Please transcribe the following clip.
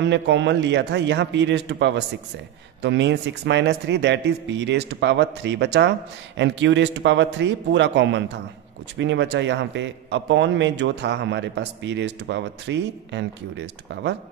हमने कॉमन लिया था, यहाँ p raise to power 6 है, तो mean 6 minus 3 that is p raise to power 3 बचा and q raise to power 3 पूरा कॉमन था, कुछ भी नहीं बचा यहाँ पे। अपॉन में जो था हमारे पास p raise to power 3 and q raise to power।